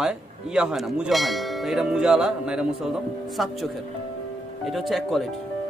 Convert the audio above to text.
হয়, ইয়া হয় না, মুজা হয় না। তো এটা মুজালা না, এটা মুসলদম সাত চোখের। এটা হচ্ছে এক কোয়ালিটি।